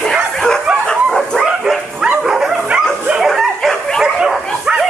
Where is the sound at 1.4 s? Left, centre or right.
Centre.